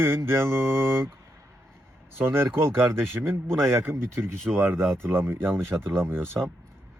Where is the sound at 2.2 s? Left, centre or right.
Right.